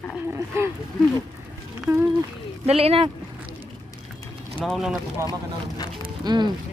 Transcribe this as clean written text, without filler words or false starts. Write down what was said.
Dali na. Unahon lang na ito mama ka na.